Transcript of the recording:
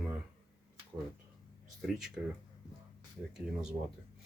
Такою от стрічкою, як її назвати.